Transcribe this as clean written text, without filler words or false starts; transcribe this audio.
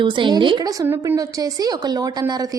చూసేయండి. ఇక్కడ సున్నుపిండి వచ్చేసి ఒక లోటన్నర.